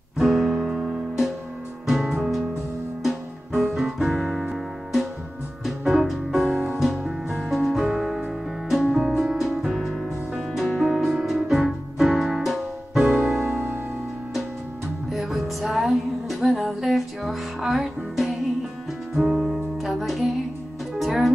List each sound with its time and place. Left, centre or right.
0.2 s music: centre
13.3 s music: right
15.0 s music: centre